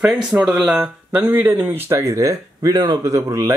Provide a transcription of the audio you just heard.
Friends ನೋಡೋದ್ರಲ್ಲ, ನನ್ನ video ನಿಮ್ಗೆ ಇಷ್ಟ ಆಗಿದ್ರೆ ವಿಡಿಯೋನ ಪ್ರತಿಯೊಬ್ಬರು.